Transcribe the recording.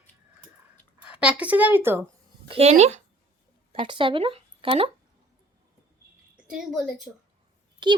প্র্যাকটিসে যাবি তো? খেয়ে নি। প্র্যাকটিসে যাবি না কেন? তুমি বলেছো। কি?